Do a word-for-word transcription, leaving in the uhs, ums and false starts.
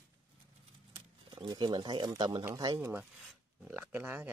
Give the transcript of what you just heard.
Nhiều khi mình thấy um tùm mình không thấy, nhưng mà lật cái lá ra.